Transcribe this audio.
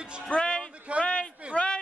Free, free, free.